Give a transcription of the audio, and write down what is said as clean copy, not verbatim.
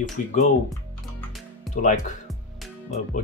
If we go to like a